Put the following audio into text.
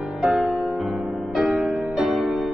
(no speech)